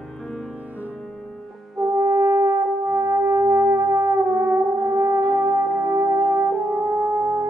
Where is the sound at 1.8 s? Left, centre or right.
Right.